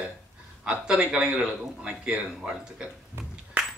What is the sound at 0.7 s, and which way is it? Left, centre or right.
Speech, centre.